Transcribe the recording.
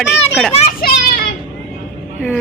ఇక్కడ.